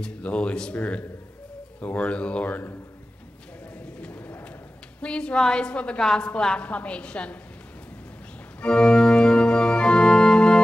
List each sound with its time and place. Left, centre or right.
0.0 s speech: centre
4.0 s a sound: left
5.0 s a woman's voice: centre
8.5 s organ: centre